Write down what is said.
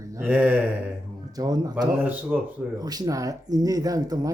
예. 좋은 만날 수가 없어요. 혹시나 인연이 되면 또.